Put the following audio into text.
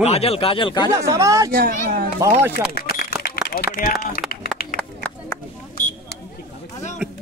काजल काजल काजल, शाबाश, बहुत शाही, बहुत बढ़िया।